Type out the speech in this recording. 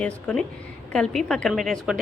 చేసుకొని కలిపి పక్కన పెట్టేసుకోండి.